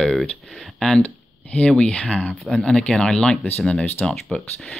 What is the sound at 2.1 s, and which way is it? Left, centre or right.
Speech, centre.